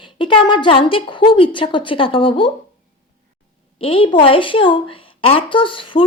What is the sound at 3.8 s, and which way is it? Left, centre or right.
A woman's voice, left.